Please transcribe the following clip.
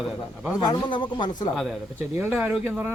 അത് കാണുമ്പോൾ നമുക്ക് മനസ്സിലാവും. അതെ അതെ. അപ്പൊ ചെടികളുടെ ആരോഗ്യം എന്ന് പറഞ്ഞാൽ.